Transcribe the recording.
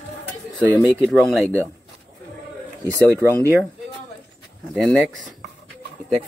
So you make it round like that. You see how it round there? And then next, you take